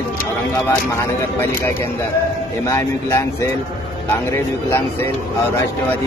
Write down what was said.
औरंगाबाद महानगर पालिका के अंदर MIM विकलांग सेल, कांग्रेस विकलांग सेल और राष्ट्रवादी।